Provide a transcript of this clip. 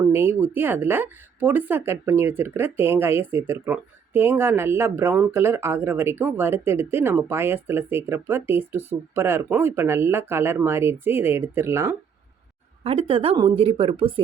நெய் ஊற்றி அதில் பொடுசாக கட் பண்ணி வச்சுருக்கிற தேங்காயை சேர்த்துருக்குறோம். தேங்காய் நல்லா ப்ரௌன் கலர் ஆகிற வரைக்கும் வறுத்தெடுத்து நம்ம பாயாசத்தில் சேர்க்குறப்ப டேஸ்ட்டு சூப்பராக இருக்கும். இப்போ நல்லா கலர் மாறிடுச்சு, இதை எடுத்துடலாம். அடுத்ததாக முந்திரி பருப்பு.